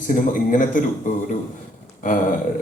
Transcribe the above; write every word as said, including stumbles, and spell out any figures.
Cinema ഇങ്ങനത്തെ ഒരു ഒരു. ആ,